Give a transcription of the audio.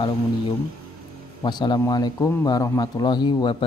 Aluminium. Wassalamualaikum warahmatullahi wabarakatuh.